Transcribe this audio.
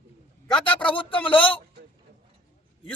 గత ప్రభుత్వంలో.